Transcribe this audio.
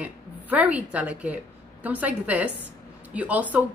Very delicate. Comes like this. You also